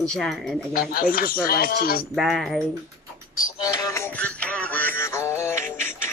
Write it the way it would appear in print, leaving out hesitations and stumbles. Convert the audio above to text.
Siya. And again, thank you for watching. Bye!